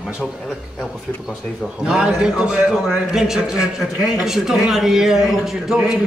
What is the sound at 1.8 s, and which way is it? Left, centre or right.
A man's voice, centre.